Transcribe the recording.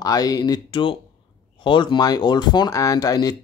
I need to hold my old phone and I need